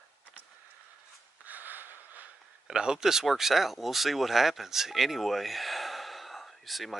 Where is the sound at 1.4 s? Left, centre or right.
Right.